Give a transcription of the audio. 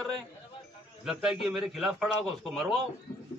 रहे हैं। लगता है कि ये मेरे खिलाफ खड़ा होगा, उसको मरवाओ।